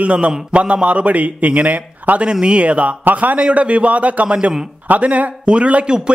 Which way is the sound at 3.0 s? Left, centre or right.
Right.